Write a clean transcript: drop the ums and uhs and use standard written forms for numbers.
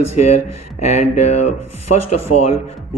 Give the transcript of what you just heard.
Here, and first of all,